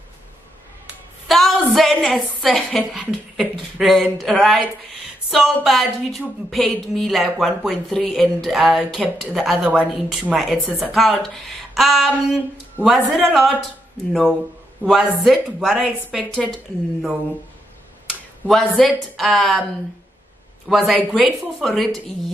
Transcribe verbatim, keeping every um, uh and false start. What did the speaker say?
thousand seven hundred rand, right? So, but YouTube paid me like one point three and uh, kept the other one into my AdSense account. Um, was it a lot? No. Was it what I expected? No. Was it, um, was I grateful for it?